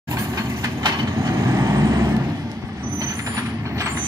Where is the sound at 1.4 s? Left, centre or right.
Right.